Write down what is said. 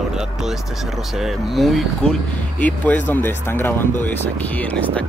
La verdad, todo este cerro se ve muy cool y pues donde están grabando es aquí en esta